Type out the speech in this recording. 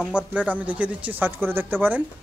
Number plate আমি দেখিয়ে দিচ্ছি, সার্চ করে দেখতে পারেন।